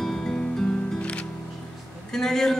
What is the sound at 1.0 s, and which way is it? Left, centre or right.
Music, left.